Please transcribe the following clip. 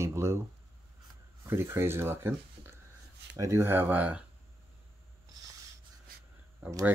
Blue. Pretty crazy looking. I do have a